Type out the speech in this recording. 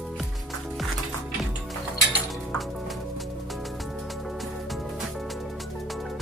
(no speech)